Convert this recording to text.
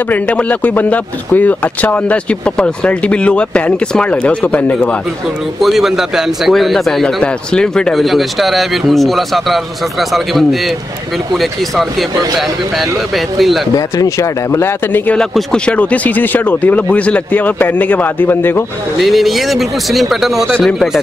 Print है, मतलब कोई बंदा, कोई अच्छा बंदा, इसकी पर्सनैलिटी भी लो है, पहन के स्मार्ट लग जाएगा उसको पहनने के बाद। बिल्कुल बिल्कुल, कोई भी बंदा पहन सकता है, कोई बंदा पहन सकता है, स्लिम फिट है बिल्कुल। यंगस्टर है बिल्कुल, 16 17 साल के बंदे, बिल्कुल 21 साल के कोई पहन भी पहन लो, बेहतरीन लगता है। बेहतरीन शर्ट है, मतलब ऐसा नहीं कि मतलब कुछ कुछ शर्ट होती है, सीधी शर्ट होती है, मतलब बुरी सी लगती है अगर पहनने के बाद ही बंदे को। नहीं नहीं, ये तो बिल्कुल स्लिम पैटर्न होता है, स्लिम पैटर्न।